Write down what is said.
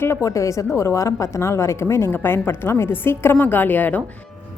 போட்டு வச்சிருந்து ஒரு வாரம் 10 நாள் வரைக்குமே நீங்கள் பயன்படுத்தலாம். இது சீக்கிரமாக காலி ஆகிடும்.